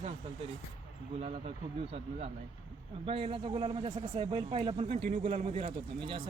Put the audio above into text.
सांगताल तरी गुलाला तर खूप दिवसात झालाय. बैलाचा गुलाल म्हणजे असं कसं आहे, बैल पहिला पण कंटिन्यू गुलालमध्ये राहत होता, म्हणजे असं.